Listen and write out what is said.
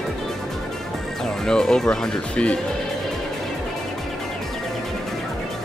I don't know, over 100 feet.